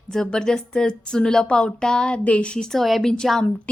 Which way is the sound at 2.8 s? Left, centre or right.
Centre.